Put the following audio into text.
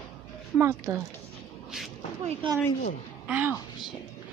Martha. What you calling me for? Ow, shit.